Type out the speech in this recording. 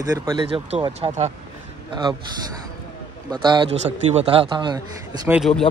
इधर पहले जब तो अच्छा था, अब बताया जो शक्ति बताया था इसमें जो भी।